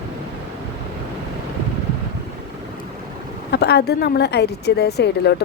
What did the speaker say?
അപ്പോൾ അത് നമ്മൾ അരിച്ചത് സൈഡിലോട്ട്.